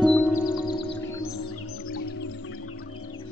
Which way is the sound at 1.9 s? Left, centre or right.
Left.